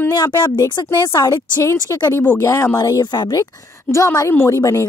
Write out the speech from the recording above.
हमने यहाँ पे आप देख सकते हैं 6.5 इंच के करीब हो गया है हमारा ये फैब्रिक जो हमारी मोरी बनेगा।